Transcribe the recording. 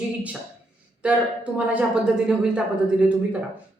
इच्छा. तर तुम्हाला ज्या पद्धतीने होईल त्या पद्धतीने तुम्ही करा.